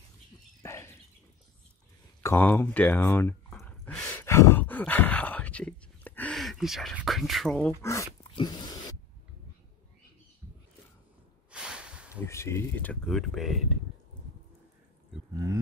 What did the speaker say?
Calm down. Oh, jeez. He's out of control. You see, it's a good bed.